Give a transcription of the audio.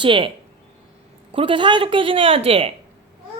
그렇게 사이좋게 지내야지.